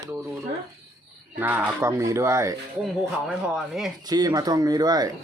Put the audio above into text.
ดูดูดู น่าเอากล้องนี้ด้วย กุ้งภูเขาไม่พอนี่ ชี้มาตรงนี้ด้วย